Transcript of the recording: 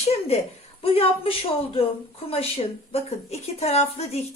Şimdi bu yapmış olduğum kumaşın bakın iki taraflı diktim.